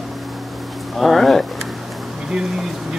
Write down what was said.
All right. We do.